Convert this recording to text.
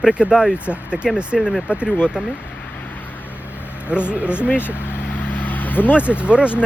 Прикидаються такими сильними патріотами, розумієш, вносять ворожнечу.